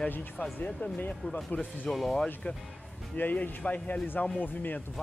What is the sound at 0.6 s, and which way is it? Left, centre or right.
Speech, left.